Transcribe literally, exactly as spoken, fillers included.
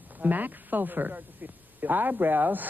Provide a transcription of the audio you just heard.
Mac Fulfer. Eyebrows.